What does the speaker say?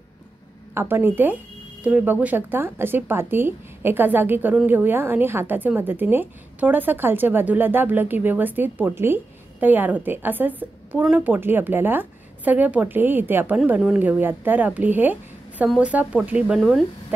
आपण इथे तुम्ही बघू शकता अशी पाती एका जागी करून घेऊया आणि हाताच्या मदतीने थोडासा खालच्या बाजूला दाबलं की व्यवस्थित पोटली तयार होते. असंच पूर्ण पोटली आपल्याला सगळे पोटली इथे आपण बनवून घेऊया. तर आपली हे समोसा पोटली बनवून.